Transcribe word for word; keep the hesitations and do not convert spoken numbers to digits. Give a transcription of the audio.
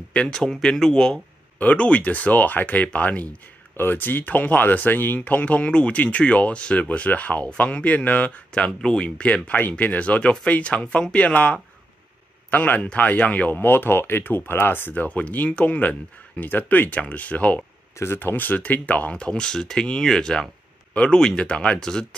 边充边录哦。而录影的时候还可以把你耳机通话的声音通通录进去哦，是不是好方便呢？这样录影片、拍影片的时候就非常方便啦。当然，它一样有 Moto A 二 Plus 的混音功能，你在对讲的时候，就是同时听导航，同时听音乐这样。而录影的档案只是。